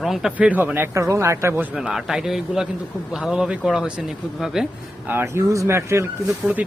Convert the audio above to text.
রংটা ফেড হবে না, একটা রং আরেকটা বসবে না। আর টাইট এগুলো কিন্তু খুব ভালোভাবেই করা হয়েছে, নিখুঁতভাবে। আর হিউজ ম্যাটেরিয়াল কিন্তু প্রতি।